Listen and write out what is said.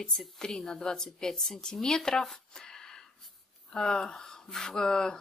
33 на 25 сантиметров. В